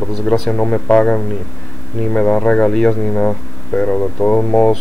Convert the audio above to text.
Desgracia no me pagan ni me dan regalías ni nada, pero de todos modos.